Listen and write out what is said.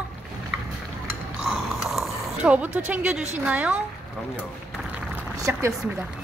저부터 챙겨주시나요? 그럼요. 시작되었습니다.